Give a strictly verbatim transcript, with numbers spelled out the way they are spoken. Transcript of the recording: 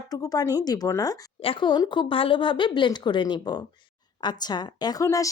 টুকু পানি দিব না। এখন খুব ভালোভাবে ব্লেন্ড করে নিব। আচ্ছা, এখন আসি।